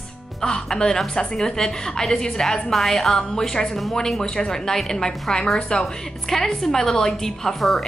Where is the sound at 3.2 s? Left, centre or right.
Centre.